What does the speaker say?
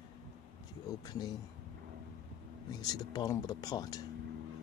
The opening. You can see the bottom of the pot.